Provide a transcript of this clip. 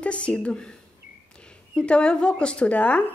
Tecido. Então, eu vou costurar.